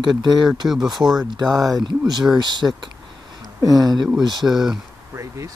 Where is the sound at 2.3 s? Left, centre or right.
Right.